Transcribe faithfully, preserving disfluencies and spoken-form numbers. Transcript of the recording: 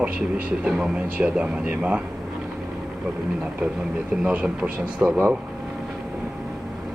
Oczywiście w tym momencie Adama nie ma, bo by mi na pewno mnie tym nożem poczęstował.